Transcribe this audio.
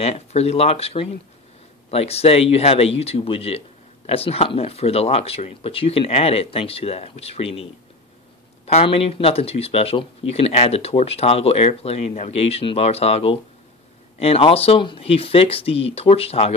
Meant for the lock screen. Like say you have a YouTube widget. That's not meant for the lock screen, but you can add it thanks to that, which is pretty neat. Power menu, nothing too special. You can add the torch toggle, airplane, navigation bar toggle. And also, he fixed the torch toggle.